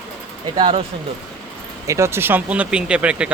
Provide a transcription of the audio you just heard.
এটা আরও সুন্দর। এটা হচ্ছে সম্পূর্ণ পিঙ্ক টাইপের একটা।